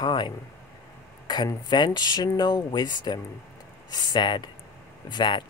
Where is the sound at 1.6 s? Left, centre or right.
Left.